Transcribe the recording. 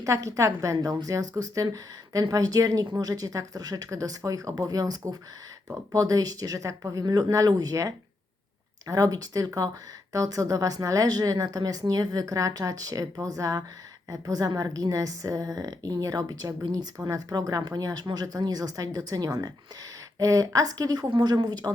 Tak i tak będą. W związku z tym ten październik możecie tak troszeczkę do swoich obowiązków podejść, że tak powiem, na luzie. Robić tylko to, co do Was należy, natomiast nie wykraczać poza margines i nie robić jakby nic ponad program, ponieważ może to nie zostać docenione. As kielichów może mówić o